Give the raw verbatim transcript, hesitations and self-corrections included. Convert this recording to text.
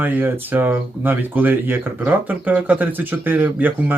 Навіть коли є карбюратор П В К тридцять чотири, як у мене.